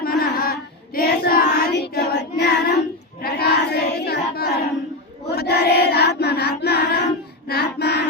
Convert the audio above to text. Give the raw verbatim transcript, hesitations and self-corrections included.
తేషామాదిత్యవజ్ఞానం ప్రకాశయతి తత్పరం ఉద్ధరేదాత్మనాత్మానం నాత్మానం.